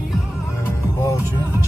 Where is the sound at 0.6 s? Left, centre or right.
Left.